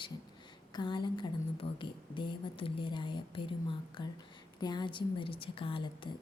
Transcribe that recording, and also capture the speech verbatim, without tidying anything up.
കാലം കടന്നുപോകെ ദേവതുല്യരായ പെരുമാക്കൾ രാജ്യം ഭരിച്ച കാലത്ത്.